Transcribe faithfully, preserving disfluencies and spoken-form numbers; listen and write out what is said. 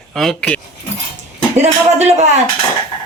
ওকে। দিদাম বাবা দিল ভাত।